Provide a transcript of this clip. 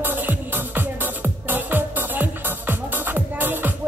Izquierdo. Trato de tocar lo más cercano que pueda.